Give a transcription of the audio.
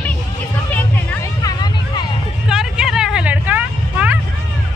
इसको फेंक देना। खाना नहीं खाया। कर क्या रहा है लड़का? हाँ।